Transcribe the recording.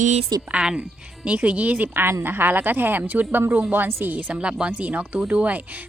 20 อัน นี่คือ 20 อันนะคะ แล้วก็แถมชุดบำรุงบอนสีสำหรับบอนสีนอกตู้ด้วย